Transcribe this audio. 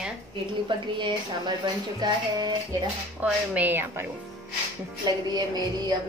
इडली पक रही है, सांभर बन चुका है, ये रहा, और मैं यहाँ पर हूँ। लग रही है मेरी अब।